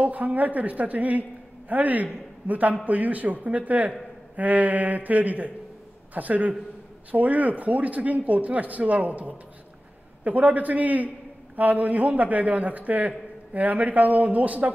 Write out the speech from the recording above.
を考えている人たちに、やはり無担保融資を含めて、低利で貸せる、そういう公立銀行というのが必要だろうと思っています。で、これは別に日本だけではなくて、アメリカのノースダ。